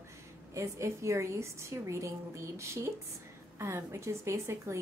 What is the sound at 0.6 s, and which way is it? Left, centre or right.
A woman's voice, right.